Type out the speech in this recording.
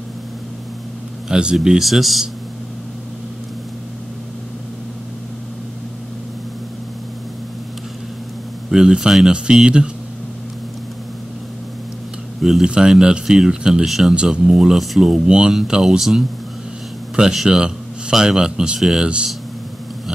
As the basis. We'll define a feed. We'll define that feed with conditions of molar flow 1000, pressure 5 atmospheres.